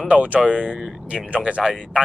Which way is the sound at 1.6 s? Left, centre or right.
Centre.